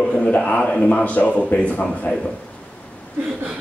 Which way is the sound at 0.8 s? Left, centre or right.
Left.